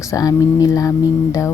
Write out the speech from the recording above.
Sa amin ni Laming daw.